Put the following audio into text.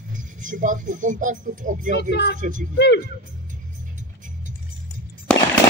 W przypadku kontaktów ogniowych z przeciwnikiem.